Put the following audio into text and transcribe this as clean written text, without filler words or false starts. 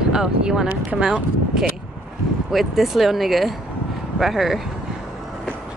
Oh, you wanna come out? Okay. With this little nigga right here.